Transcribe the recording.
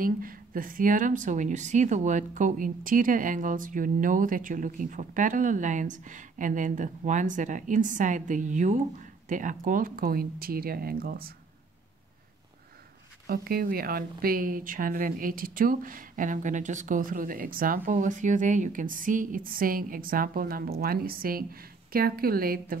The theorem. So when you see the word cointerior angles, you know that you're looking for parallel lines, and then the ones that are inside the U, they are called cointerior angles. Okay, we are on page 182, and I'm going to just go through the example with you there. You can see it's saying example number 1 is saying calculate the